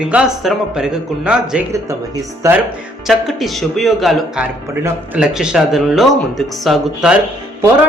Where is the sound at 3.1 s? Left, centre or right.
Centre.